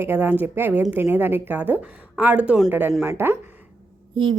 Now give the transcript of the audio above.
కదా అని చెప్పి అవేం తినేదానికి కాదు, ఆడుతూ ఉంటాడనమాట. ఈ.